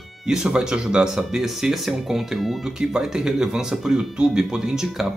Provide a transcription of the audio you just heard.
Isso vai te ajudar a saber se esse é um conteúdo que vai ter relevância para o YouTube poder indicar.